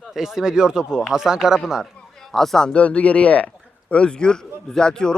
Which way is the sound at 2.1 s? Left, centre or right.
Centre.